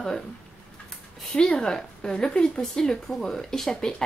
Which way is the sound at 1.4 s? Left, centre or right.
Centre.